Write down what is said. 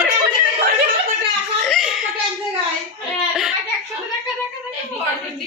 এক জায়গায়। হ্যাঁ, সবাইকে একসাথে দেখা দেখা দেখা।